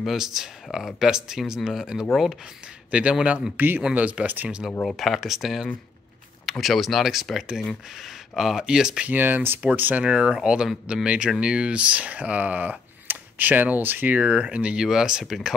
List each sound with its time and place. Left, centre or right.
0.0 s speech: centre
2.9 s speech: right
4.9 s speech: centre
9.0 s speech: right
10.0 s speech: centre; by 14.2 s right
14.2 s speech: centre